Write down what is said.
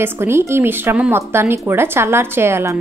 వేసుకుని ఈ మిశ్రమం మొత్తాన్ని కూడా చల్లార్చేయాలన్నమాట.